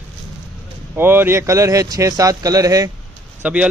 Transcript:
और ये कलर है, 6-7 कलर है सभी।